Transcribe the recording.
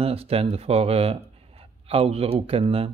stand for Ausrucken.